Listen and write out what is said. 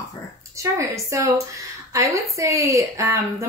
Offer? Sure. So I would say the